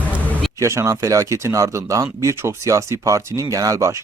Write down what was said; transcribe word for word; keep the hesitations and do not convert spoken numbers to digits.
Yaşanan felaketin ardından birçok siyasi partinin genel başkanı